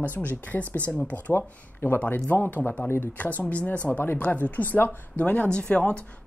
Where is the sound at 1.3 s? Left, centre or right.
Left.